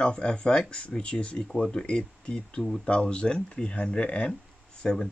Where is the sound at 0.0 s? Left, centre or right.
Centre.